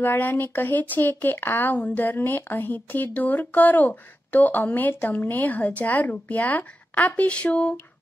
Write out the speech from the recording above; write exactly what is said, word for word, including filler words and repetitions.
વાળાને કહે છે કે આ ઉંદરને અહીંથી દૂર કરો તો અમે તમને હજાર રૂપિયા આપીશું.